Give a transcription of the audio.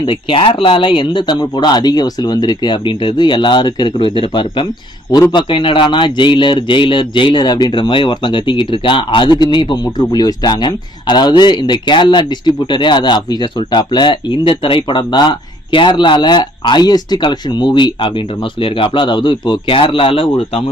இந்த கேரளால எந்த தமிழ் படம் அதிக வசூல் வந்திருக்கு அப்படின்றது எல்லாருக்கும் இருக்கிற எதிர்பார்ப்பேன். ஒரு பக்கம் என்னடானா ஜெயிலர் ஜெயிலர் ஜெயிலர் அப்படின்ற மாதிரி ஒருத்தன் கத்திக்கிட்டு இருக்கான். அதுக்குமே இப்போ முற்றுப்புள்ளி வச்சுட்டாங்க. அதாவது இந்த கேரளா டிஸ்ட்ரிபியூட்டரே அதை அஃபீஷியலாக சொல்லிட்டாப்ல, இந்த திரைப்படம் தான் கேரளால highest collection movie அப்படின்ற மாதிரி சொல்லியிருக்காப்ல. அதாவது இப்போ கேரளால ஒரு தமிழ்